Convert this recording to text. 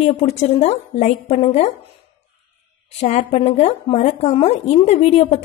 Video பிடிச்சிருந்தா like பண்ணுங்க, share பண்ணுங்க. மறக்காம இந்த வீடியோ பத்தி.